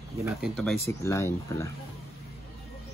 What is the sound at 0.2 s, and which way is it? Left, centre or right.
Speech, centre.